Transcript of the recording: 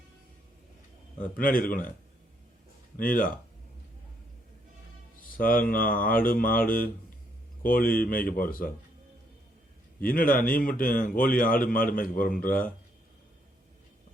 அது பின்னாடி இருக்கணும் நீதா. சார், நான் ஆடு மாடு கோழி மேய்க்க போகிறேன் சார். என்னடா நீ மட்டும் கோழி ஆடு மாடு மேய்க்க போகிறோம்ன்ற?